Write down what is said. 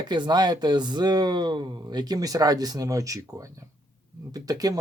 Знаєте, з якимись радісними очікуваннями. Під такими.